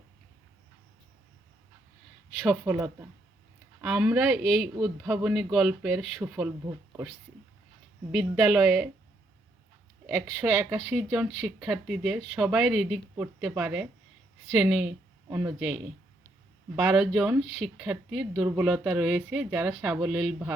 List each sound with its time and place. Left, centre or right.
2.4 s speech: centre
10.2 s a woman's voice: centre